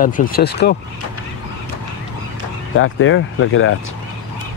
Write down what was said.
San Francisco. Back there, look at that.